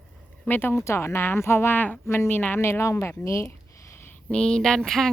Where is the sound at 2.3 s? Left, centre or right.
Left.